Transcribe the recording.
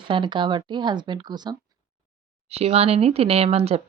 కాబట్టి హస్బెండ్ కోసం శివానిని తినేయమని చెప్పాను.